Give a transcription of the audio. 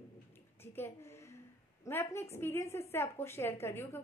ठीक है, मैं अपने एक्सपीरियंसेस से आपको शेयर कर रही हूँ।